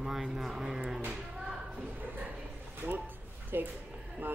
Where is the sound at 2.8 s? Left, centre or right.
Right.